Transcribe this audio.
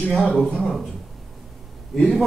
중에 하나 넣어도 상관없죠. 1번.